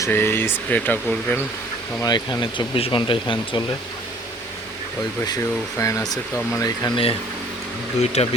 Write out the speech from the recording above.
এই স্প্রেটা করবেন। আমার এখানে 24 ঘন্টায় ফ্যান চলে, ওই পাশেও ফ্যান আছে। তো আমার এখানে দুইটা।